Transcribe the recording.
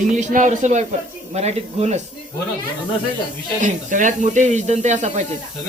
English नाव Russell viper, मराठीत घोणस. सगळ्यात मोठे विषदंत या सापाचे.